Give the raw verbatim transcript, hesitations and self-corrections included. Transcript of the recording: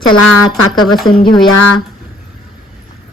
चला, चाक बसून घेऊया.